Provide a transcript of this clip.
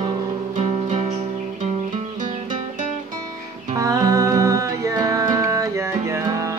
Ay, ay, ay, ay.